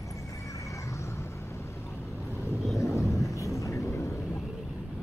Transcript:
(no speech)